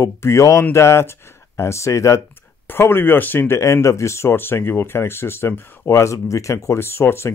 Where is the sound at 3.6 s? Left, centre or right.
Left.